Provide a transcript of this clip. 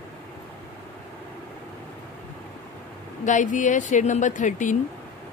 Guys ये है shade number 13।